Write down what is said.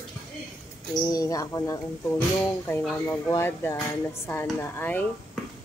Hihingi nga ako ng tulong kay Mama Guada na sana ay